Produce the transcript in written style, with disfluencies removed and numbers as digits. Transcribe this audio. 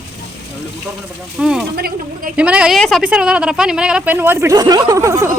ನಿಮ್ಮ ಮನೆಗೆ IAS officer ಅದಾರಪ್ಪ, ನಿಮ್ಮ ಮನೆಗೆಲ್ಲ ಪೆನ್ ಓದ್ಬಿಟ್ರು.